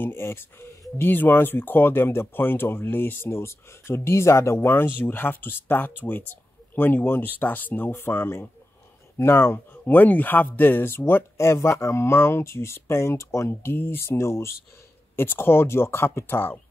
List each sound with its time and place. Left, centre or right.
0.0 s speech: left
4.6 s speech: left
9.8 s speech: left